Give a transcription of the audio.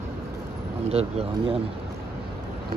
Underground yan.